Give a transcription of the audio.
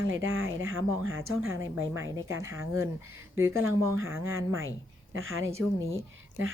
รายได้นะคะ มองหาช่องทางใหม่ๆ ในการหาเงิน หรือกำลังมองหางานใหม่นะคะในช่วงนี้นะคะ